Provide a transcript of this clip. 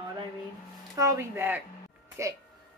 What I mean? I'll be back. Okay.